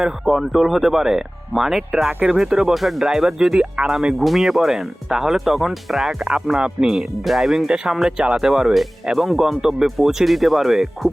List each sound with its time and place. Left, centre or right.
0.3 s speech: centre
2.0 s speech: right
2.4 s speech: centre
6.8 s speech: centre